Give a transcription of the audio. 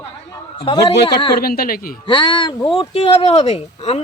Vote boycott করবেন তাহলে কি? হ্যাঁ, ভোট কি হবে হবে। আমরা।